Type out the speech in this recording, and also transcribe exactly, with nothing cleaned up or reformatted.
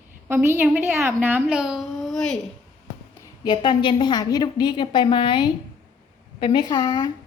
มามียังไม่ได้อาบน้ำเลย เดี๋ยวตอนเย็นไปหาพี่ดุกดิกนะไปไหม ไปไหมคะ?